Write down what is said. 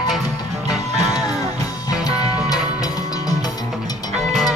(no speech)